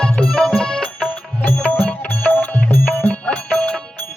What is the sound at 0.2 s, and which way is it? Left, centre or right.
Music, centre.